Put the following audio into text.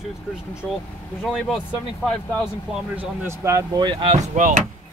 Bluetooth cruise control. There's only about 75,000 kilometers on this bad boy as well.